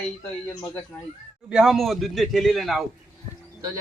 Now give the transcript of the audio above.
ઈ તો ઈ મગજ નહીં. બે હું દૂધની થેલી લઈને આવું. તો.